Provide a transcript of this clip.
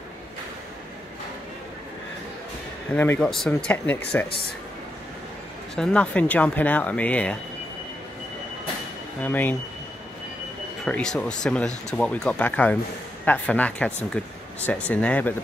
And then we got some Technic sets. So nothing jumping out at me here. I mean, pretty sort of similar to what we've got back home. That Fnac had some good sets in there, but the